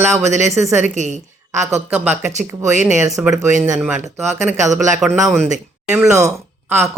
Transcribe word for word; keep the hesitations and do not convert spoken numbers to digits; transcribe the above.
అలా వదిలేసేసరికి ఆ కుక్క బక్క చిక్కిపోయి నీరసపడిపోయింది అనమాట. తోకని కదపలేకుండా ఉంది. సమయంలో ఆ.